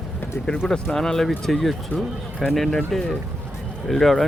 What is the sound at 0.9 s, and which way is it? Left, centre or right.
Speech, centre.